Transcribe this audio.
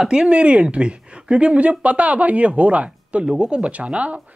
आती है मेरी एंट्री, क्योंकि मुझे पता है भाई ये हो रहा है, तो लोगों को बचाना।